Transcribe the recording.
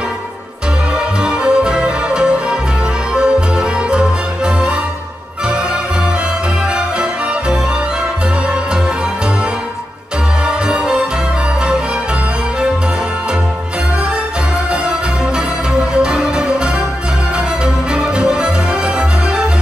(no speech)